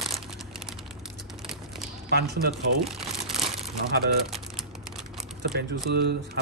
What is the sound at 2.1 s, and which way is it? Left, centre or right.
Speech, right.